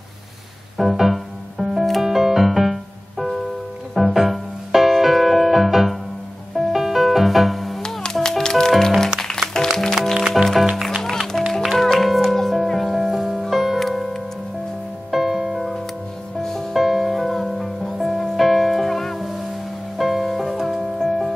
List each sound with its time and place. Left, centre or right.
0.7 s music: centre
8.0 s music: centre
10.1 s music: centre